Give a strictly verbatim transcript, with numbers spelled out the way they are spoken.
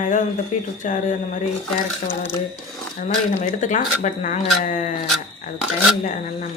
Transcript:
ஏதாவது இந்த பீட்ரூட் சாறு அந்த மாதிரி கேரட்டோட அது அந்த மாதிரி நம்ம எடுத்துக்கலாம். பட் நாங்கள் அதுக்கு டைம் இல்லை, அதனால் நம்ம.